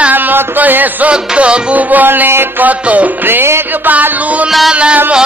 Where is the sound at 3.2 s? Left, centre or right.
Right.